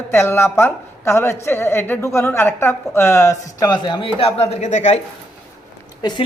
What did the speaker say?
তেল না পান, তাহলে হচ্ছে এটা ঢুকানোর আরেকটা সিস্টেম আছে। আমি এটা আপনাদেরকে দেখাই। এই।